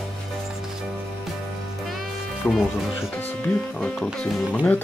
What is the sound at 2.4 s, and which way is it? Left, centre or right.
Speech, centre.